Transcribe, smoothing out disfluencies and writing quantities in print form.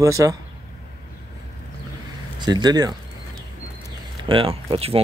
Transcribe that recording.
Vois ça? C'est le délire. Regarde, quand tu vois.